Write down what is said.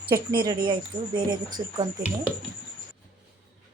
Chutney ready ಆಯಿತು. ಬೇರೆ ಅದಕ್ಕೆ ಸುರ್ಕೊತೀನಿ.